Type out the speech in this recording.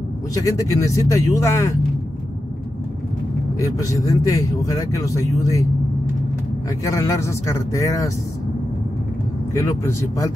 Mucha gente que necesita ayuda. El presidente, ojalá que los ayude. Hay que arreglar esas carreteras, que es lo principal.